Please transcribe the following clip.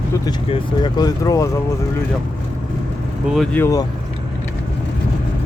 Тутечки, ось я колись дрова завозив людям. Було діло.